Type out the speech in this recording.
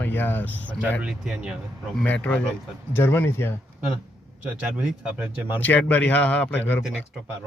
Yes. ચાડબરીથી અહીંયા આવે. Metro. જર્મનીથી આવે? ના, ચાડબરી આપણે જે મારું ચેડબરી, હા, આપણે ઘર. Next stop.